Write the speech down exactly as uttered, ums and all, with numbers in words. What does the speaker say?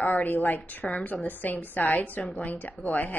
Already like terms on the same side, so I'm going to go ahead.